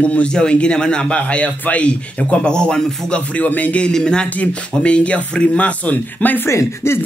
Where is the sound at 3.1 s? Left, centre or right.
Left.